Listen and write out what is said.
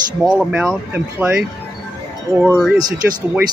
Small amount and play? Or is it just a waste?